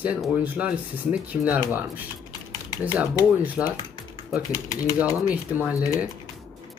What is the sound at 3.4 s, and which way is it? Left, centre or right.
Speech, centre.